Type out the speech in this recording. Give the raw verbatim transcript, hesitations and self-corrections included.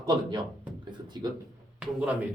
같거든요. 그래서 디귿 동그라미.